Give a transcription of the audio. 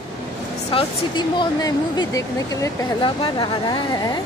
South city mall में movie देखने के लिए पहला बार आ रहा है।